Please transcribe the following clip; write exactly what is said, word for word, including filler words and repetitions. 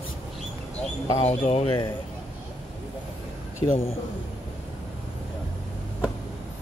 爆咗嘅，知道冇？